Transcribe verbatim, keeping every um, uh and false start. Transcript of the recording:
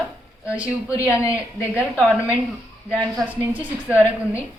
శివపురి అనే దగ్గర tournament Jan first నుంచి సిక్స్త్ వరకు ఉంది.